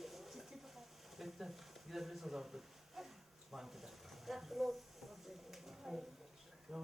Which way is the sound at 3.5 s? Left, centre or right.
Centre.